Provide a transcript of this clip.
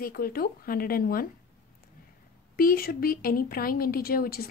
Equal to 101. P should be any prime integer which is